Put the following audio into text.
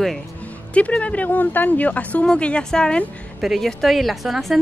Llueve. Siempre me preguntan, yo asumo que ya saben, pero yo estoy en la zona central.